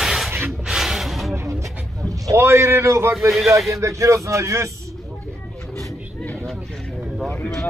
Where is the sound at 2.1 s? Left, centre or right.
Right.